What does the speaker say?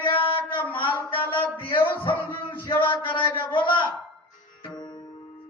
का मालकाला देव समजून सेवा करायला? बोला.